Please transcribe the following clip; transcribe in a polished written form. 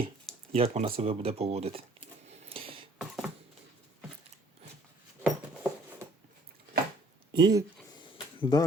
Як вона себе буде поводити. І далі.